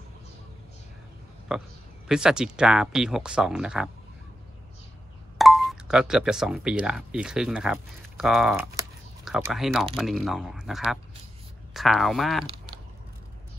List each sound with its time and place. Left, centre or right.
1.5 s speech: centre
5.4 s speech: centre